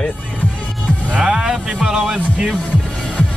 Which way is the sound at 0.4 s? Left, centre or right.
Left.